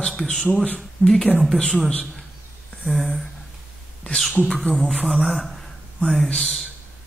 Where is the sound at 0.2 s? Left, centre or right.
Centre.